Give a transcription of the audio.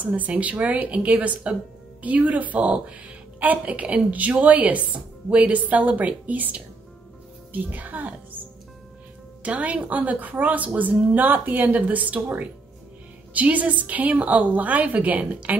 In the sanctuary and gave us a beautiful, epic, and joyous way to celebrate Easter. Because dying on the cross was not the end of the story. Jesus came alive again and